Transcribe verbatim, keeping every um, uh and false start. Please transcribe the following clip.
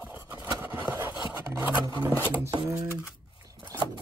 And nothing else inside.